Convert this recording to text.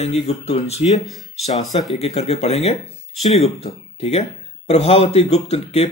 गुप्त वंशीय शासक एक एक करके पढ़ेंगे। श्रीगुप्त, ठीक है, प्रभावती गुप्त के